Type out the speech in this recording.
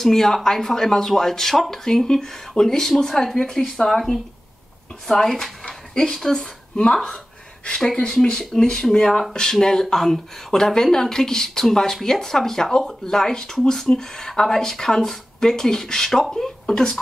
Mir einfach immer so als Shot trinken. Und ich muss halt wirklich sagen, seit ich das mache, stecke ich mich nicht mehr schnell an. Oder wenn, dann kriege ich zum Beispiel, jetzt habe ich ja auch leicht Husten, aber ich kann es wirklich stoppen und das